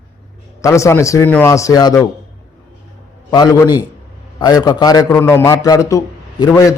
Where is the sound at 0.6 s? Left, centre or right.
Centre.